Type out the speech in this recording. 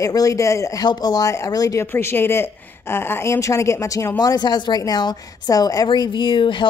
It really did help a lot. I really do appreciate it. I am trying to get my channel monetized right now, so every view helps.